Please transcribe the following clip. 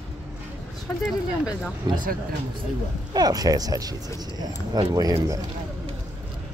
شحال دايرين لهم بعدا؟ 10 دراهم. رخيص هادشي المهم.